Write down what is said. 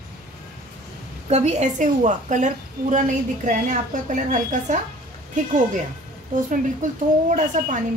कभी ऐसे हुआ कलर पूरा नहीं दिख रहा है ना, आपका कलर हल्का सा थिक हो गया, तो उसमें बिल्कुल थोड़ा सा पानी।